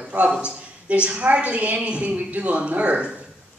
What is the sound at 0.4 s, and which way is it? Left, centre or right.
A woman's voice, right.